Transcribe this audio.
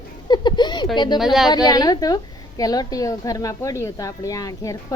થોડીક મજા કરી. હતું કે લોટીઓ ઘરમાં પડ્યું તો આપણે આ ઘેર.